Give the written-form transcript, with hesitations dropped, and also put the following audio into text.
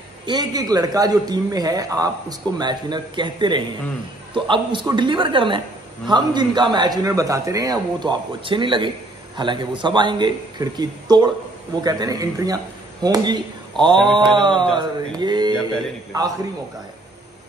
एक एक लड़का जो टीम में है, आप उसको मैच विनर कहते रहे हैं, तो अब उसको डिलीवर करना है। हम जिनका मैच विनर बताते रहे हैं वो तो आपको अच्छे नहीं लगे, हालांकि वो सब आएंगे, खिड़की तोड़, वो कहते हैं ना एंट्रियां होंगी। और ये आखिरी मौका है।